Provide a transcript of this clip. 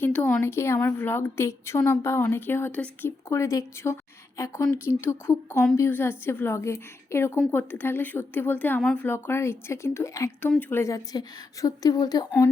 কিন্তু অনেকেই আমার ভ্লগ দেখছো না বা অনেকে হয়তো স্কিপ করে দেখছো। এখন কিন্তু খুব কম ভিউজ আসছে ভ্লগে। এরকম করতে থাকলে সত্যি বলতে আমার ভ্লগ করার ইচ্ছা কিন্তু একদম চলে যাচ্ছে। সত্যি বলতে।